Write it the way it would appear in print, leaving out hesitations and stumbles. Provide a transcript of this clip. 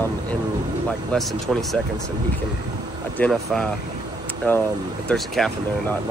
In like less than 20 seconds, and he can identify if there's a calf in there or not.